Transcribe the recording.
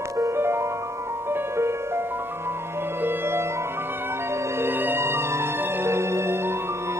(no speech)